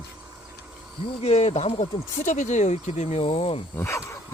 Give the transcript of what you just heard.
이게 나무가 좀 추접해져요, 이렇게 되면.